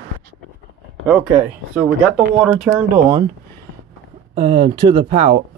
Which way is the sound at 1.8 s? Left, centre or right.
Centre.